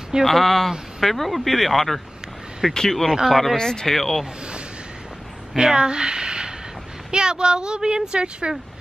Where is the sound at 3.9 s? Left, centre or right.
Centre.